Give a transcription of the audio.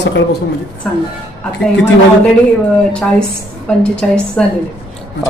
सकाळपासून म्हणजे चांगलं. आता किती ऑलरेडी 40-45 झालेले.